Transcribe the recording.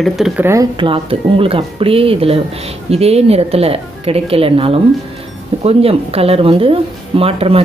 எடுத்திருக்கிற கிளாத்து உங்களுக்கு அப்படியே இதில் இதே நிறத்தில் கிடைக்கலனாலும் கொஞ்சம் கலர் வந்து மாற்றமாக.